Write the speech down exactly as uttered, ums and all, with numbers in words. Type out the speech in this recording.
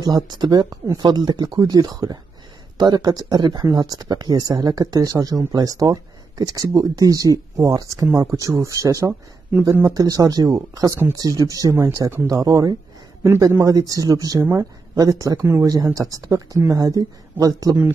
هذا التطبيق ومن فضل داك الكود اللي دخله. طريقه الربح من هذا التطبيق هي سهلة، كتيليشارجيو من Play Store، كتكتبوا دي جي وارت كما راكم تشوفوا في الشاشة. من بعد ما تيليشارجيو خاصكم تسجلوا بالجيميل تاعكم ضروري. من بعد ما غادي تسجلوا بالجيميل غادي تطلع لكم الواجهة نتاع التطبيق كما هذه، وغادي تطلب منكم.